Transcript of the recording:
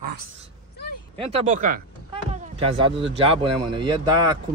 Nossa. Entra, boca. Piazada do diabo, né, mano? Eu ia dar